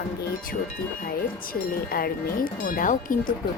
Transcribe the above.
সঙ্গে ছর্দি ভাইয়ের ছেলে আর মেয়ে, ওরাও কিন্তু।